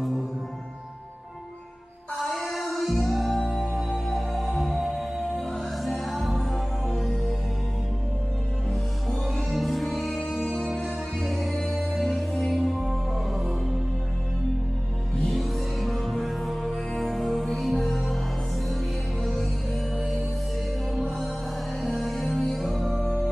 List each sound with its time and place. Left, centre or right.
2.1 s music: centre
3.4 s music: centre
3.9 s music: centre
9.5 s music: centre
15.1 s music: centre
19.2 s music: centre
21.8 s music: centre
23.0 s music: centre